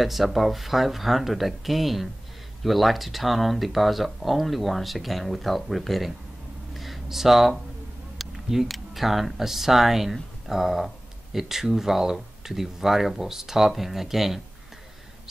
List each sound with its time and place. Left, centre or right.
0.0 s speech: centre
6.7 s a sound: centre
8.5 s speech: centre